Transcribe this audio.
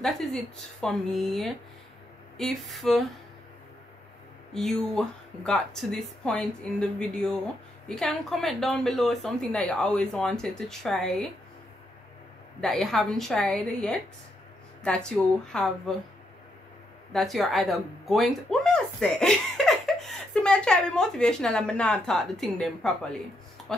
That is it for me. If you got to this point in the video, you can comment down below something that you always wanted to try that you haven't tried yet, that you have, that you're either going to, what may I say? See, I try to be motivational and I not talk the thing them properly.